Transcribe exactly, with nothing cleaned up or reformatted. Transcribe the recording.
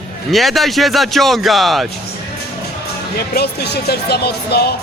Nie daj się zaciągać! Nie prostuj się też za mocno.